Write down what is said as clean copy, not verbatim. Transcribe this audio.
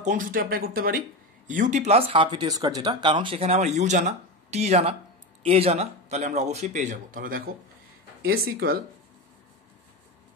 কোন সূত্রে অ্যাপ্লাই করতে পারি? UT plus half AT square যেটা, কারণ সেখানে আমার ইউ জানা, টি জানা, এ জানা, তাহলে আমরা অবশ্যই পেয়ে যাব। তাহলে দেখো, এস ইকুয়াল।